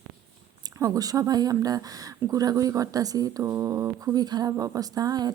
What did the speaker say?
ওগো সবাই আমরা ঘোরাঘুরি করতেছি। তো খুবই খারাপ অবস্থা।